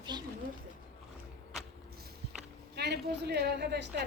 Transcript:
Gayrı bozuluyor arkadaşlar.